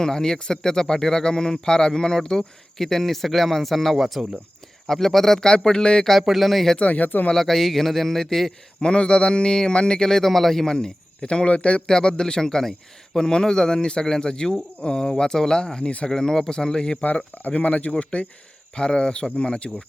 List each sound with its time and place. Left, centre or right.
0.0 s speech: centre
4.0 s speech: centre
4.9 s speech: centre
5.5 s a man's voice: centre
6.2 s speech: centre
6.7 s speech: left
7.3 s speech: centre
8.8 s a man's voice: left
10.8 s a man's voice: left
17.0 s speech: left
17.5 s speech: left
18.8 s a man's voice: left